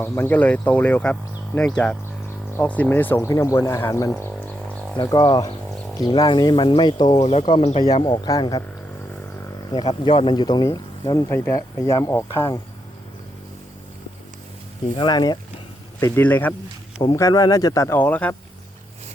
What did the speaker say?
มันก็เลยโตเร็วครับ เนื่องจาก ออกซินไม่ได้ส่งขึ้นข้างบนอาหารมัน แล้วก็กิ่งล่างนี้มันไม่โตแล้วก็มันพยายามออกข้างครับ เนี่ยครับยอดมันอยู่ตรงนี้ แล้วมันพยายามออกข้าง กิ่งข้างล่างนี้ ติดดินเลยครับ ผมคาดว่าน่าจะตัดออกแล้วครับ